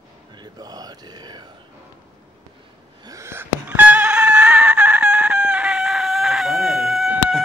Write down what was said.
اللي بعده.